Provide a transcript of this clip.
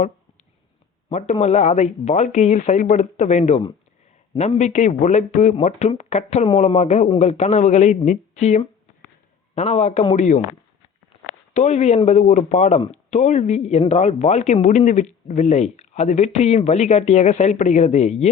மட்டுமல்ல, அதை வாழ்க்கையில் செயல்படுத்த வேண்டும். நம்பிக்கை, உழைப்பு மற்றும் கற்றல் மூலமாக உங்கள் கனவுகளை நிச்சயம் நனவாக்க முடியும். தோல்வி என்பது ஒரு பாடம். தோல்வி என்றால் வாழ்க்கை முடிந்துவிடவில்லை, அது வெற்றியின் வழிகாட்டியாக செயல்படுகிறது.